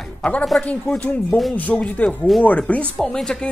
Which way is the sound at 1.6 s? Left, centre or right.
Left.